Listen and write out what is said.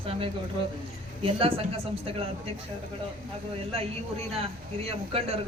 ಸ್ವಾಮೇಗೌಡರು, ಎಲ್ಲ ಸಂಘ ಸಂಸ್ಥೆಗಳ ಅಧ್ಯಕ್ಷರುಗಳು ಹಾಗೂ ಎಲ್ಲ ಈ ಊರಿನ ಹಿರಿಯ ಮುಖಂಡರುಗಳು.